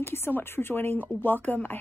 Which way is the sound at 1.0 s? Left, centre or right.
Left.